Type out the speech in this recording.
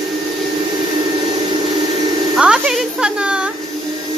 Aferin sana.